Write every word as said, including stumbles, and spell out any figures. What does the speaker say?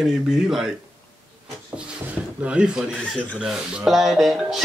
Even be. He like, no, he funny as shit for that, bro. Like that.